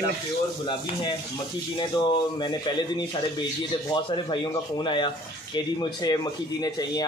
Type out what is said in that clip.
Pure गुलाबी हैं। मक्खी चीने तो मैंने पहले दिन ही सारे बेच दिए थे। बहुत सारे भाइयों का फ़ोन आया कि जी मुझसे मक्खी चीने चाहिए।